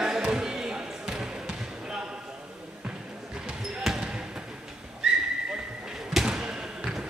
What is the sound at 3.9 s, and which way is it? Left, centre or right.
Basketball bounce, centre.